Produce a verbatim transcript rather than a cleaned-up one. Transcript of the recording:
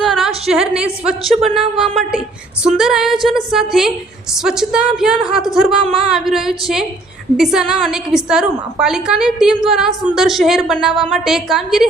દ્વારા શહેરને સ્વચ્છ બનાવવા માટે સુંદર આયોજન સાથે સ્વચ્છતા અભિયાન હાથ ધરવામાં આવી રહ્યું છે. ડીસાના અનેક વિસ્તારોમાં પાલિકાની ટીમ દ્વારા સુંદર શહેર બનાવવા માટે કામગીરી.